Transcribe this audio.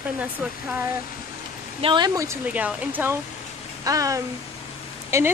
Na sua cara. Não é muito legal. Então,